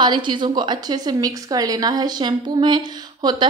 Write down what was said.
सारी चीज़ों को अच्छे से मिक्स कर लेना है। शैम्पू में होता